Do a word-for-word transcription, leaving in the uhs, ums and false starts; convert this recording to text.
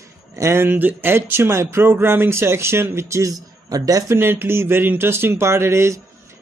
And H M I programming section, which is a definitely very interesting part it is.